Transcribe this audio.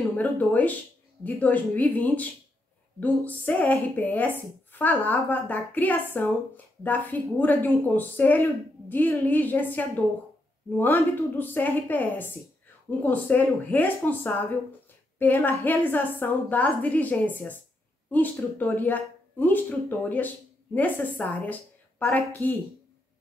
Número 2 de 2020 do CRPS falava da criação da figura de um conselho diligenciador no âmbito do CRPS, um conselho responsável pela realização das diligências instrutórias necessárias para que